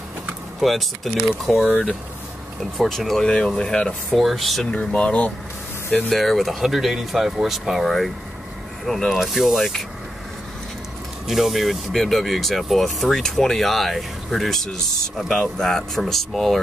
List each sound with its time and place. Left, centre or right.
0.6 s speech: centre
2.9 s speech: centre
3.3 s speech: centre
4.2 s speech: centre
4.6 s speech: left
6.0 s speech: centre
11.2 s speech: centre